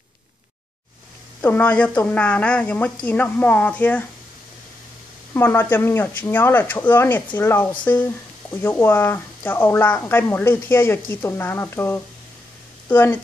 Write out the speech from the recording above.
Tụi nó cho tụi nà nè, giờ mới chỉ nó mò thế. Mà nó cho mình nhỏ chỉ nhỏ là chỗ ưa nè chỉ lâu sư của yêu qua cho ông lạ cái một lưu thế giờ chỉ tụi nà nó thôi. Ưa.